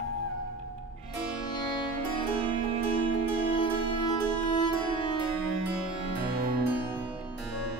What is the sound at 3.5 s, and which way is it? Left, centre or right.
Music, left.